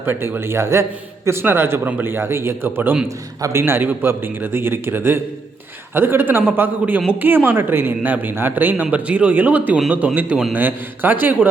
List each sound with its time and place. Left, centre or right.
0.0 s a man's voice: right